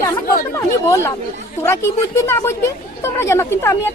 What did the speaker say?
আমার কষ্টটা আমি বললাম, তোরা কি বুঝবি না বুঝবি তোমরা জানো, কিন্তু আমি।